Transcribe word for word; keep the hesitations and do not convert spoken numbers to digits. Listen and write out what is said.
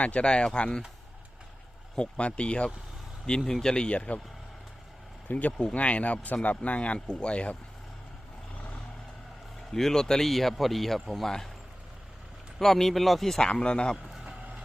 น่าจะได้เอาพัน หกมาตีครับ ดินถึงจะละเอียดครับ ถึงจะปลูกง่ายนะครับสำหรับหน้างานปลูกอ้อยครับ หรือโรตารี่ครับพอดีครับผมว่า รอบนี้เป็นรอบที่สามแล้วนะครับ